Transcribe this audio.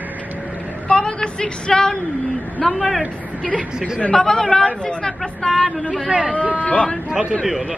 पापाको 6 round number के अरे, पापाको राउन्ड 6 मा प्रस्थान हुनुभयो। छचोटि हो ल।